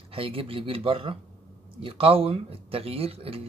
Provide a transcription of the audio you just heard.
هيجيب لي B لبره، يقاوم التغيير.